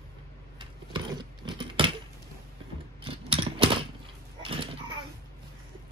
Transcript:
(no speech)